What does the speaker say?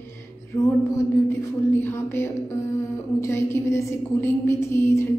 Road बहुत beautiful, यहाँ पे ऊंचाई की वजह से कूलिंग भी थी।